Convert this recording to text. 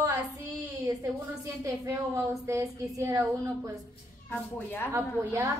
Así, uno siente feo, va ustedes, quisiera uno pues apoyar.